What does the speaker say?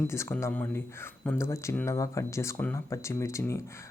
తీసుకుందామండి. ముందుగా చిన్నగా కట్ చేసుకున్న పచ్చిమిర్చిని.